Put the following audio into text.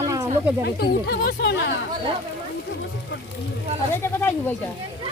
লোকে যাবে। উঠে বসো না। আর এটা কোথায় দিব এটা?